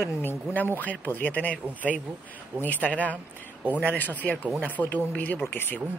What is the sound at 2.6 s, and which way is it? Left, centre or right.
Speech, left.